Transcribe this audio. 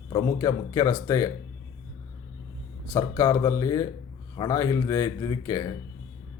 ಪ್ರಮುಖ ಮುಖ್ಯ ರಸ್ತೆ ಸರ್ಕಾರದಲ್ಲಿ ಹಣ ಇಲ್ಲದೆ ಇದ್ದಿದ್ದಕ್ಕೆ.